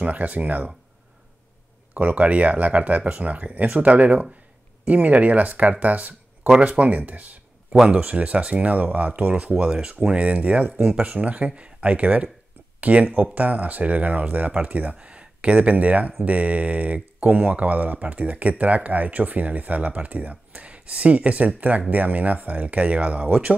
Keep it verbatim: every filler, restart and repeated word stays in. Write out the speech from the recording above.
Personaje asignado. Colocaría la carta de personaje en su tablero y miraría las cartas correspondientes. Cuando se les ha asignado a todos los jugadores una identidad, un personaje, hay que ver quién opta a ser el ganador de la partida, que dependerá de cómo ha acabado la partida, qué track ha hecho finalizar la partida. Si es el track de amenaza el que ha llegado a ocho,